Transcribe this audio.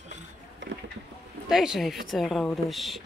Deze heeft Rodus.